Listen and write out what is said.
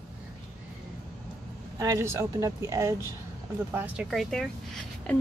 And I just opened up the edge of the plastic right there. And